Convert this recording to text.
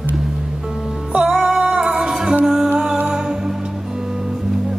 All through the night.